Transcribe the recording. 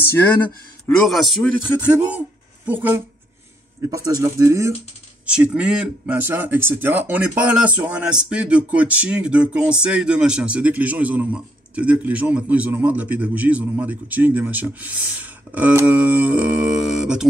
Le ratio, il est très très bon. Pourquoi? Ils partagent leur délire, cheat meal, machin, etc. On n'est pas là sur un aspect de coaching, de conseil, de machin. C'est-à-dire que les gens, ils en ont marre. C'est-à-dire que les gens, maintenant, ils en ont marre de la pédagogie, ils en ont marre des coachings, des machins. Bah, tant